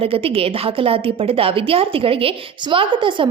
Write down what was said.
ತರಗತಿಗೆ ದಾಖಲಾತಿ ಪಡೆದ ವಿದ್ಯಾರ್ಥಿಗಳಿಗೆ ಸ್ವಾಗತ.